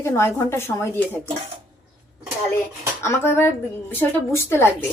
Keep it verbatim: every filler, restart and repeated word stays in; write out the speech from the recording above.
থেকে নয় ঘন্টা সময় দিয়ে থাকি। তাহলে আমাকে এবার বিষয়টা বুঝতে লাগবে।